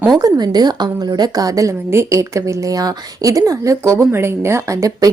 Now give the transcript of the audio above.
மோகன் வந்து அவங்களோட காதலை வந்து ஏற்கவில்லையா. இதனால கோபமடைந்த அந்த பெண்.